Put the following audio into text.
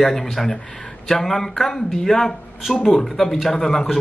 Misalnya. Jangankan dia subur, kita bicara tentang kesuburan.